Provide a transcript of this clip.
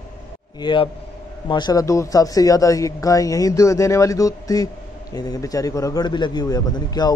ये अब माशाल्लाह दूध सबसे ज़्यादा ये गाय यहीं देने वाली दूध थी। ये देखिए बेचारी को रगड़ भी लगी हुई है, पता नहीं क्या।